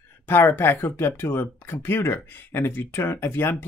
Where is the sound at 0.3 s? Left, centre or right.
Left.